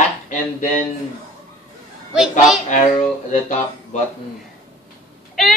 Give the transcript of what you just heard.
And then the top Wait, wait. arrow, the top button.